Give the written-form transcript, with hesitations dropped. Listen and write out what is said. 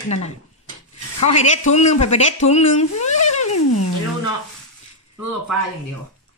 นั่นน่ะ เขาให้เด็ดถุงหนึ่ง ไปเด็ดถุงหนึ่ง ไม่รู้เนาะ รู้ว่าปลาอย่างเดียว